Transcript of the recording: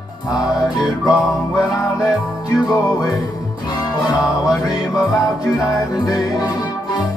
I did wrong when I let you go away, for now I dream about you night and day.